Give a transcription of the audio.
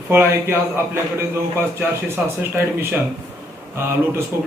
फळ आहे की आज आपल्याकडे जवळपास 466 admission lotus public.